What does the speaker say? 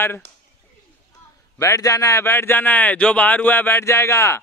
बैठ जाना है, बैठ जाना है, जो बाहर हुआ है बैठ जाएगा।